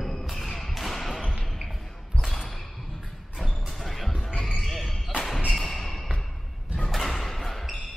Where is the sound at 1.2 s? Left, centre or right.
Left.